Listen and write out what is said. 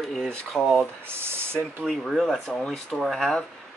Is called Simply Real. That's the only store I have.